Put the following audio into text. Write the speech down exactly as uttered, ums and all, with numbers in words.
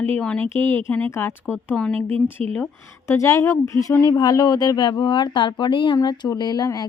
অনেকেই এখানে কাজ করতো, অনেক দিন ছিল। তো যাই হোক, ভীষণই ভালো ওদের ব্যবহার। তারপরেই আমরা চলে এলাম।